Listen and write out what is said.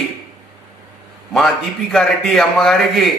మా దీపికా రెడ్డి అమ్మగారికి.